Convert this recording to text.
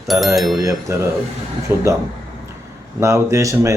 చెప్తారా, ఎవరు చెప్తారో చూద్దాం. నా ఉద్దేశం.